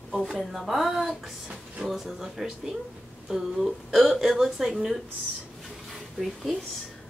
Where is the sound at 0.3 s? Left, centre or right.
Centre.